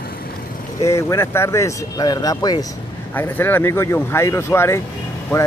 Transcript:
Buenas tardes, la verdad pues agradecerle al amigo John Jairo Suárez por